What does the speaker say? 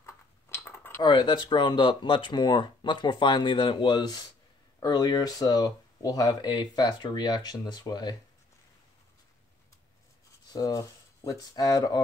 Alright, that's ground up much more finely than it was earlier, so we'll have a faster reaction this way. So let's add